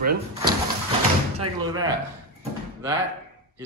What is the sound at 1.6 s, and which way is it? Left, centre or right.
Speech, centre.